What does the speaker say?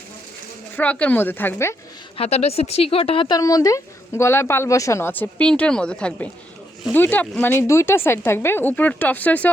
ফ্রকের মধ্যে থাকবে। হাতাটা হচ্ছে থ্রি কোয়ার্টার হাতার মধ্যে, গলায় পাল বসানো আছে, প্রিন্টের মধ্যে থাকবে। দুইটা মানে দুইটা সাইড থাকবে, উপরের টপ সাইডে।